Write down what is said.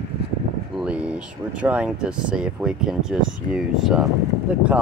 Leash. We're trying to see if we can just use the